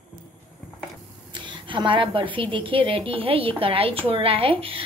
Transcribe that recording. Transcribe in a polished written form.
हमारा बर्फ़ी देखिए रेडी है। ये कढ़ाई छोड़ रहा है।